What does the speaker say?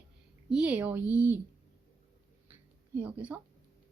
2예요. 2. 여기서.